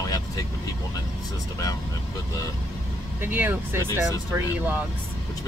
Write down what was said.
We have to take the PeopleNet system out and put the new system for eLogs. Which